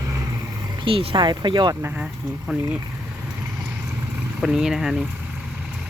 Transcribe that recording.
พี่ชายพ่อยอดนะคะนี่คนนี้ คนนี้นะคะนี่